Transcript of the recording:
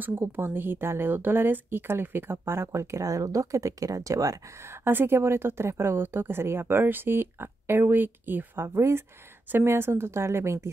Un cupón digital de $2 y califica para cualquiera de los dos que te quieras llevar. Así que por estos tres productos, que sería Percy, Airwick y Febreze, se me hace un total de